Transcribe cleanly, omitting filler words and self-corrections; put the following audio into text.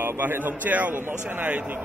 Và hệ thống treo của mẫu xe này thì